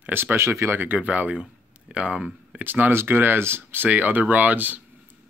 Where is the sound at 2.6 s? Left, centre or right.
Right.